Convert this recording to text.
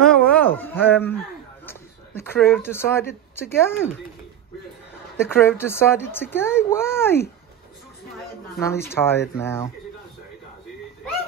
Oh well, the crew have decided to go. The crew have decided to go. Why? Nanny's tired now.